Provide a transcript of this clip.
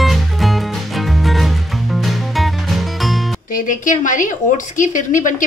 तो ये देखिए हमारी ओट्स की फिरनी बनके।